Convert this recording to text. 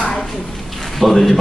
多謝。